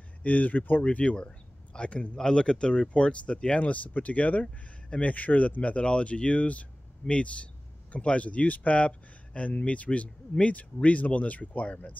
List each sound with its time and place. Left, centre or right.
0.2 s speech: left
4.8 s a sound: centre
5.1 s speech: left